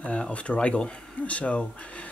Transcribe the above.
of the Rigol. So.